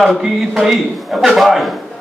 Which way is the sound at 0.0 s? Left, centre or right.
Centre.